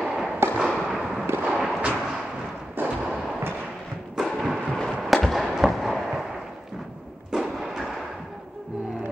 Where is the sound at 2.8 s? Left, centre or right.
Right.